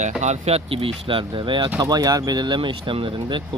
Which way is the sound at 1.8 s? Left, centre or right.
Right.